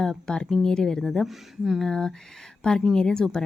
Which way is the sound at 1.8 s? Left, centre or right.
Centre.